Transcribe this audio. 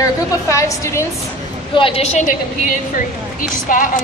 They're a group of 5 students who auditioned and competed for each spot on